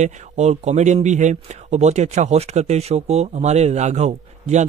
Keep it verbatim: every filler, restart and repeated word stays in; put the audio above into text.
और कॉमेडियन भी है और बहुत ही अच्छा होस्ट करते हैं शो को हमारे राघव। जी हाँ।